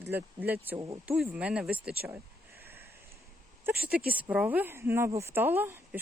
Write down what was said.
Для цього. Туй в мене вистачає. Так що такі справи, набовтала.